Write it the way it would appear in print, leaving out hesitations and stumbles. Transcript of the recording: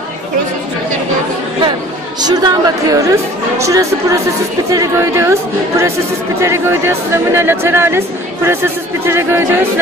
Şuradan bakıyoruz. Şurası processus pterygoideus, processus pterygoideus lamina lateralis, processus pterygoideus.